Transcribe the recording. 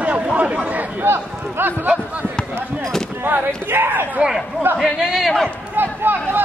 Не.